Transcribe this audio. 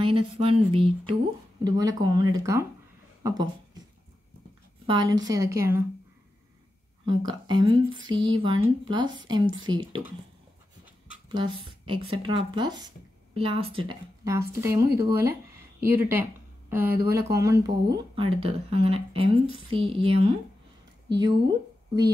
-1 V2 ഇതുപോലെ common എടുക്കാം. അപ്പോൾ ബാലൻസ് ഏതൊക്കെയാണ് നോക്കുക. MC1 plus MC2 plus etcetera plus last term. Last ടേമും ഇതുപോലെ ഈ ഒരു ടേം ഇതുപോലെ കോമൺ പോവും. അടുത്തത് അങ്ങനെ MCM U V.